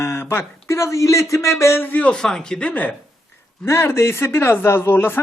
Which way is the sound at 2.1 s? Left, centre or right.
Centre.